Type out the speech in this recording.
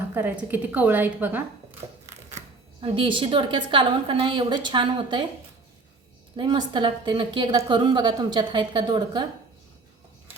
करायचं. किती कवळं आहेत बघा. आणि देशी दोडक्याच कालवण का नाही एवढं छान होतंय, लई मस्त लागते. नक्की एकदा करून बघा, तुमच्यात आहेत का दोडकं.